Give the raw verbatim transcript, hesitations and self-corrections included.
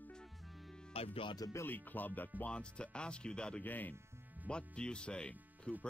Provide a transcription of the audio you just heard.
I've got a billy club that wants to ask you that again. What do you say, Cooper?